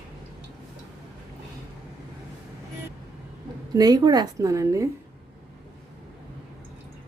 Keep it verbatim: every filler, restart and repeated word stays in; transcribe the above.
నెయ్యి కూడా వేస్తున్నానండి.